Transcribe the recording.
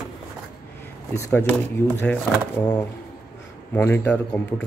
इसका जो यूज़ है, आप मॉनिटर, कंप्यूटर।